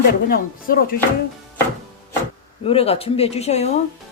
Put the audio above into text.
대로 그냥 썰어 주셔요. 요래가 준비해 주셔요.